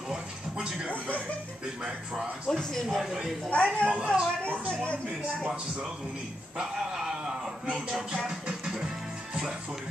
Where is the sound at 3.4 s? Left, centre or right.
Left.